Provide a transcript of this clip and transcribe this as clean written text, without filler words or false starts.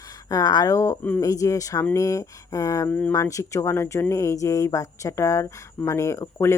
আরও এই যে সামনে মানসিক চোকানোর জন্যে এই যে এই বাচ্চাটার মানে কোলে।